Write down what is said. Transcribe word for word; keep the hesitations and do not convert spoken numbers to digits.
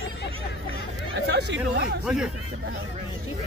I told you you can run. Right here.